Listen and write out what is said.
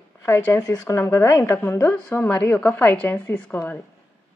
5 chains తీసుకున్నాం కదా ఇంతకుముందు, సో మరి ఒక 5 చైన్స్ తీసుకోవాలి.